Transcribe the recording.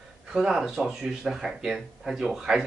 科大的校区是在海边，它有海景。